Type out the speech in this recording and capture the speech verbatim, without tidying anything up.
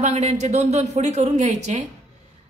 बांगड्यांचे दोन दोन फोडी करून घ्यायचे.